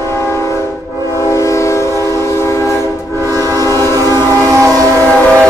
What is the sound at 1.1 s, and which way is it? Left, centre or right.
Train, left.